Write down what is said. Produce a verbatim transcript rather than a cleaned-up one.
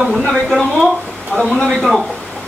முன்ன வைக்கணுமோ அதை முன்ன வைக்கணும்.